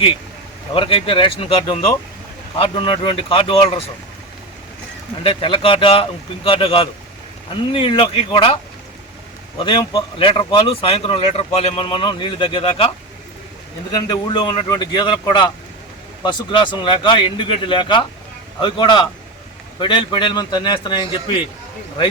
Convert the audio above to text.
ఎవరికైతే ration card ఉందో, card ఉన్నటువంటి కార్డు హోల్డర్స్, అంటే తెల్ల కార్డా పింక్ కార్డా కాదు, అన్ని ఇళ్ళకి కూడా ఉదయం లీటర్ పాలు, సాయంత్రం లీటర్ పాలు ఇమ్మని మనం నీళ్లు తగ్గేదాకా. ఎందుకంటే ఊళ్ళో ఉన్నటువంటి గేదెలకు కూడా పశుగ్రాసం లేక, ఎండుగడ్డి లేక అవి కూడా పెడేలు పెడేలు మంది తన్నేస్తున్నాయని చెప్పి.